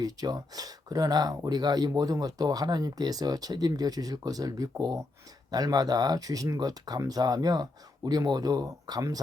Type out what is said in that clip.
있죠. 그러나 우리가 이 모든 것도 하나님께서 책임져 주실 것을 믿고 날마다 주신 것 감사하며 우리 모두 감사.